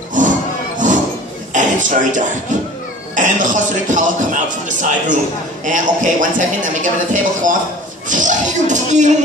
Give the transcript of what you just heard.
And it's very dark. And the Chassid and Kala come out from the side room. And okay, 1 second, let me give it a tablecloth.